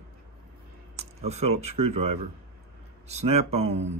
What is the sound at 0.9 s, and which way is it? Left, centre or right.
Speech, centre.